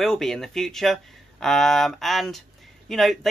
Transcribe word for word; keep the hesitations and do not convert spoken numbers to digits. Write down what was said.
Will be in the future. Um, and, you know, they